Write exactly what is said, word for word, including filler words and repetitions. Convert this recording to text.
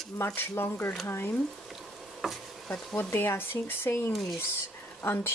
much longer time. But what they are saying is until.